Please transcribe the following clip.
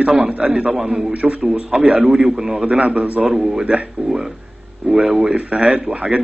طبعا اتقال لي طبعا، وشفته وأصحابي قالوا لي، وكنا واخدينها بهزار وضحك وافيهات وحاجات.